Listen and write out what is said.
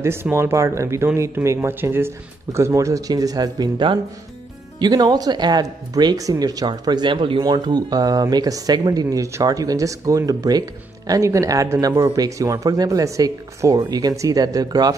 This small part, and we don't need to make much changes because most of the changes has been done. You can also add breaks in your chart. For example, you want to make a segment in your chart, you can just go into break and you can add the number of breaks you want. For example, let's say 4. You can see that the graph